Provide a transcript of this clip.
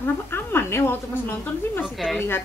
Kenapa aman ya waktu pas nonton sih masih terlihat.